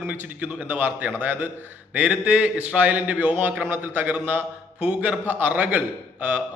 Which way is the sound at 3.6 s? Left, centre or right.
Right.